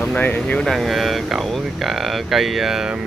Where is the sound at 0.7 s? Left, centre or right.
Centre.